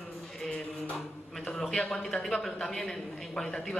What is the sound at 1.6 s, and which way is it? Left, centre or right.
A man's voice, centre.